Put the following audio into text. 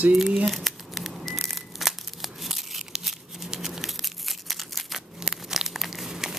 See.